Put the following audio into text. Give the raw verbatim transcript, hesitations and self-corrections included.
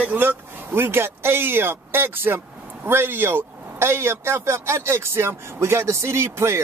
Take a look. We've got A M, X M, radio, A M, F M, and X M. We got the C D player.